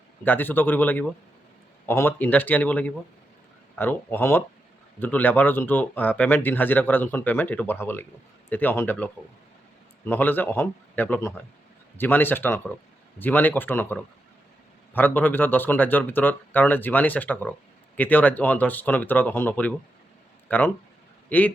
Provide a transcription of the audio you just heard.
গাদীচ্যুত কৰিব লাগিব, অসমত ইণ্ডাষ্ট্ৰি আনিব লাগিব আৰু অসমত যোনটো লেবাৰৰ যোনটো পে'মেণ্ট, দিন হাজিৰা কৰা যোনখন পে'মেণ্ট, সেইটো বঢ়াব লাগিব। তেতিয়া অসম ডেভেলপ হ'ব। নহ'লে যে অসম ডেভেলপ নহয়। যিমানেই চেষ্টা নকৰক, যিমানেই কষ্ট নকৰক, ভাৰতবৰ্ষৰ ভিতৰত 10খন ৰাজ্যৰ ভিতৰত কাৰণে যিমানেই চেষ্টা কৰক, কেতিয়াও ৰাজ্য 10খনৰ ভিতৰত অসম নপৰিব। কাৰণ এই।